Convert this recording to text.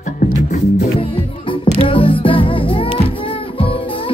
Girl is bad.